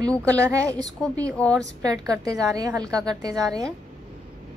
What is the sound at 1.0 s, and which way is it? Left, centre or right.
Speech, centre.